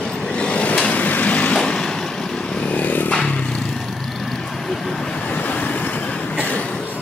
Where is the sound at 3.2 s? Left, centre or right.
Left.